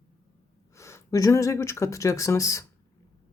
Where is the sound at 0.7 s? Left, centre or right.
Centre.